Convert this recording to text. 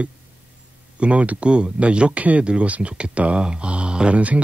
음악을 듣고 나 이렇게 늙었으면 좋겠다라는 생각.